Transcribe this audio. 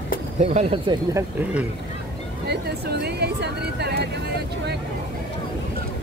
De mala señal. Este es su día y Sandrita le salió medio chueco.